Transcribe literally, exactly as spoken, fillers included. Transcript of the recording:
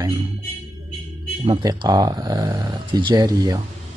ومنطقة تجارية.